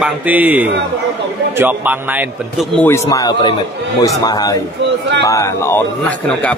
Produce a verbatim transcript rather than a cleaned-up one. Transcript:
បាំងទីជាប់បាំងណែនពិន្ទុមួយស្មើប្រិមិត្តមួយស្មើហើយបាទល្អណាស់ក្នុងការ។